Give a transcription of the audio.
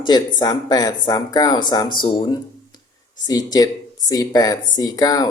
7 38 39 30 47 48 49